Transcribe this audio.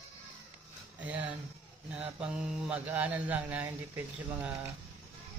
Ayan, na pang magaanan lang na hindi pwede sa mga.